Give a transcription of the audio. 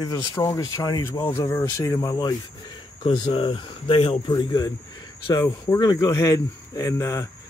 These are the strongest Chinese welds I've ever seen in my life, because they held pretty good. So we're going to go ahead and